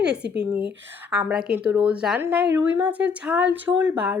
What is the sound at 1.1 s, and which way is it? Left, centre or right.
A woman's voice, centre.